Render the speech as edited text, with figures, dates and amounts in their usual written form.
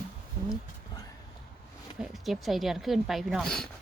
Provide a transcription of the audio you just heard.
โอ้ย เก็บใส่เดือนขึ้นไปพี่น้อง